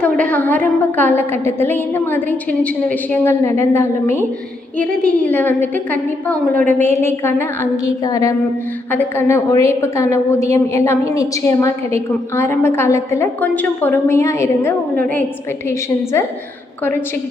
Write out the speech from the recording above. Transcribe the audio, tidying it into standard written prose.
ஆரம்ப காலகட்டத்தில் இந்த மாதிரி சின்ன சின்ன விஷயங்கள் நடந்தாலுமே இறுதியில் வந்துட்டு கண்டிப்பாக உங்களோட வேலைக்கான அங்கீகாரம், அதுக்கான உழைப்புக்கான ஊதியம் எல்லாமே நிச்சயமாக கிடைக்கும். ஆரம்ப காலத்தில் கொஞ்சம் பொறுமையாக இருங்க. உங்களோட எக்ஸ்பெக்டேஷன்ஸை குறைச்சிக்கிட்டு.